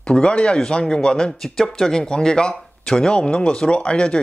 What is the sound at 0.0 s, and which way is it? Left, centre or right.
Speech, centre.